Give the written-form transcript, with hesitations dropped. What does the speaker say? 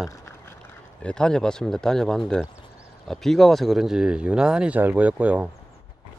예, 다녀봤습니다. 다녀봤는데 비가 와서 그런지 유난히 잘 보였고요.